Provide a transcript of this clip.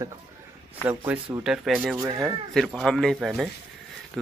सब कोई स्वेटर पहने हुए हैं, सिर्फ हम नहीं पहने।